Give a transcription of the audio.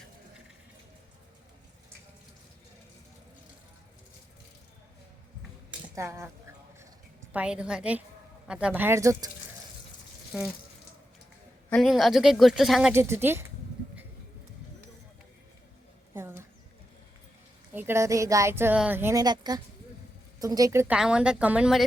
आता पाय धुवायले, आता बाहेर जात. आणि अजून एक गोष्ट सांगायची होती ती. हे बघा. इकडं ते गायचं हे नाही राहत का? तुमच्या इकडे काय म्हणतात कमेंटमध्ये.